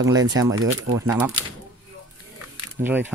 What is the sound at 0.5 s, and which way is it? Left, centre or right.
Speech, right.